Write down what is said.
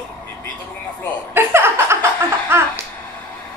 Y Pito con una flor.